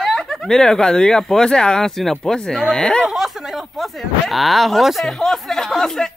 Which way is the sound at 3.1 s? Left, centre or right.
Centre.